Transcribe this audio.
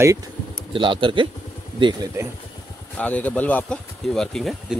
Light जला करके देख लेते हैं। आगे का बल्ब आपका ये वर्किंग है। दिन।